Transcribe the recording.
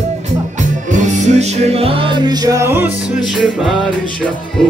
Usłyszy Marysia, usłyszy Marysia.